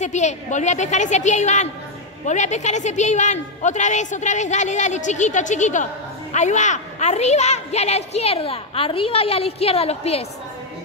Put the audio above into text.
Ese pie, volví a pescar ese pie, Iván. Volví a pescar ese pie, Iván. Otra vez, otra vez, dale, dale, chiquito, chiquito. Ahí va, arriba y a la izquierda. Arriba y a la izquierda los pies.